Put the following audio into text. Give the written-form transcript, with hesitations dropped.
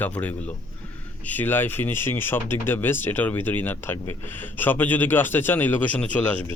কাপড় এগুলো সেলাই ফিনিশিং সব দিক দিয়ে বেস্ট। এটার ভিতরে ইনার থাকবে। শপে যদি কেউ আসতে চান এই লোকেশনে চলে আসবে।